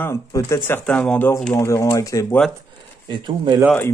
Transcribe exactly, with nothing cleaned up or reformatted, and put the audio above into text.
Peut-être certains vendeurs vous l'enverront avec les boîtes et tout, mais là, ils